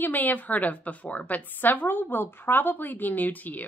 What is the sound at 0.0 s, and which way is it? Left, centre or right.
A woman's voice, left.